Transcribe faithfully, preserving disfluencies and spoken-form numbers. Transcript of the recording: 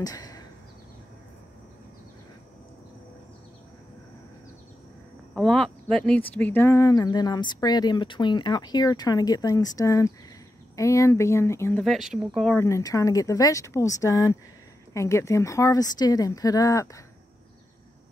A lot that needs to be done, and then I'm spread in between out here trying to get things done and being in the vegetable garden and trying to get the vegetables done and get them harvested and put up.